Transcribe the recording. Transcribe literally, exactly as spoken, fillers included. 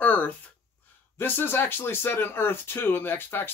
Earth. This is actually set in Earth too, in the fact.